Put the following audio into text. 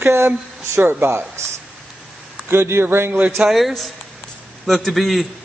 Cab, short box. Goodyear Wrangler tires look to be